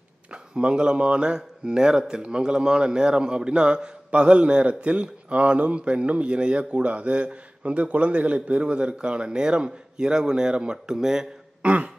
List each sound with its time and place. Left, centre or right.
0.3 s speech: right
11.6 s throat clearing: right